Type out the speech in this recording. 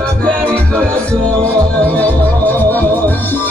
De mi corazón.